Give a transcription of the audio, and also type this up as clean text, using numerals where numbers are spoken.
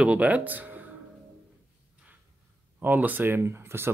Double beds, all the same facilities.